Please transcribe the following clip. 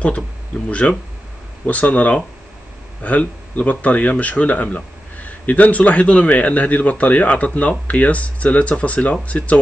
القطب الموجب وسنرى هل البطارية مشحونة أم لا. إذا تلاحظون معي أن هذه البطارية أعطتنا قياس 3.46.